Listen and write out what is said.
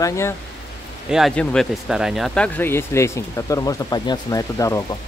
И один в этой стороне. А также есть лесенки, которые можно подняться на эту дорогу.